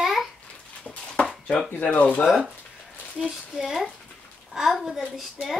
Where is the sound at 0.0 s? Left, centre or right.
Centre.